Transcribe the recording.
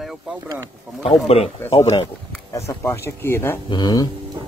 É o pau branco. Pau branco, pau branco. Essa parte aqui, né? Uhum.